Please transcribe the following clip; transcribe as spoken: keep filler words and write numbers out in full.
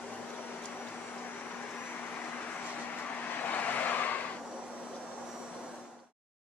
(no speech)